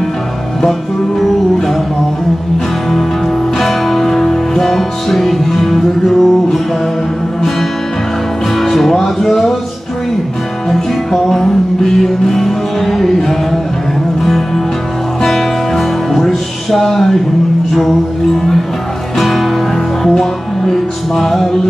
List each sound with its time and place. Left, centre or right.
3.5 s music: centre
8.5 s music: centre
10.7 s music: centre
15.2 s music: centre
19.1 s music: centre